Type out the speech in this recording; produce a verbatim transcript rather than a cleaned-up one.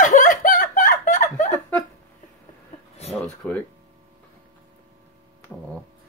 That was quick. Oh.